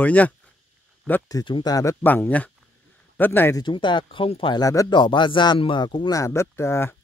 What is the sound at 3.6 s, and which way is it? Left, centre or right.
Speech, left.